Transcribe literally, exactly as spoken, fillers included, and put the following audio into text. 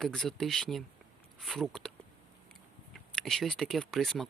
Екзотичний фрукт. Щось таке в присмаку.